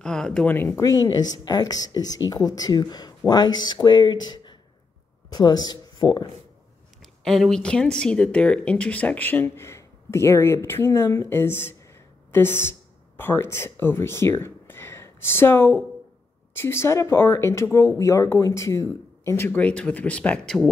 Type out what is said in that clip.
The one in green is x is equal to y squared plus 4. And we can see that their intersection, the area between them, is this part over here. So to set up our integral, we are going to integrate with respect to